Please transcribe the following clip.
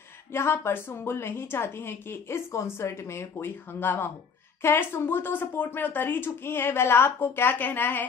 यहाँ पर सुम्बुल नहीं चाहती हैं कि इस कॉन्सर्ट में कोई हंगामा हो। खैर, सुम्बुल तो सपोर्ट में उतर ही चुकी हैं। वेल, आपको क्या कहना है?